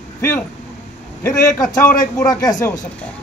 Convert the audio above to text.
फिर एक अच्छा और एक बुरा कैसे हो सकता है?